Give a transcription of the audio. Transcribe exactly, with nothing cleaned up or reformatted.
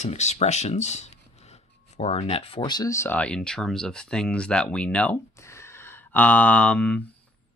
Some expressions for our net forces uh, in terms of things that we know. Um,